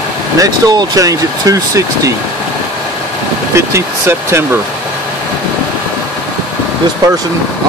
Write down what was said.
Next oil change at 260, the 15th of September. This person